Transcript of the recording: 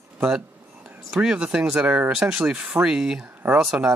But three of the things that are essentially free are also not